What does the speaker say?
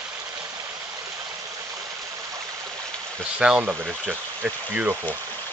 The sound of it is just, it's beautiful.